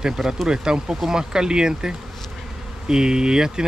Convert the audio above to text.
Temperatura está un poco más caliente y ellas tienen.